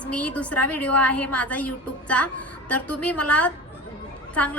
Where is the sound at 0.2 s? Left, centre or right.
Centre.